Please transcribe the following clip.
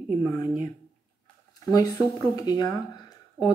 Imanje. Moj suprug i ja.